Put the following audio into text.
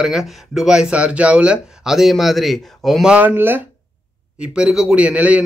பாருங்க, துபாய் ஷார்ஜாவில், அதே மாதிரி ஒமானில் இப்போ இருக்கக்கூடிய நிலை.